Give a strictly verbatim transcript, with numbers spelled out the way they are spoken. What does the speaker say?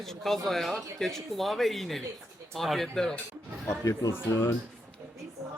Kaz ayağı, keçi kulağı ve iğnelik. Afiyetler olsun. Afiyet olsun.